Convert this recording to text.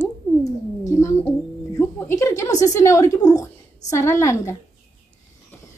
Ke mang o? Yo, e ke re ke mosesene ore ke borukgwe. Saralanga.